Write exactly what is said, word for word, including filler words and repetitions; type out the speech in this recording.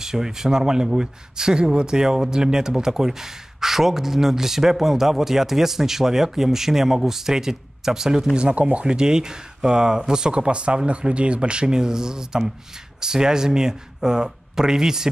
Все, и все нормально будет. Вот я, вот для меня это был такой шок. Но для себя я понял, да, вот я ответственный человек, я мужчина, я могу встретить абсолютно незнакомых людей, э, высокопоставленных людей с большими там связями, э, проявить себя.